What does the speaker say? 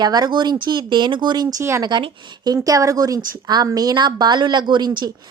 ఎవరి గురించి, దేని గురించి అనగాని ఇంకెవరి గురించి, ఆ మీనా బాలుల గురించి.